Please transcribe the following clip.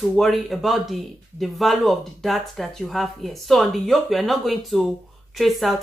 To worry about the value of the dart that you have here. So on the yoke, we are not going to trace out.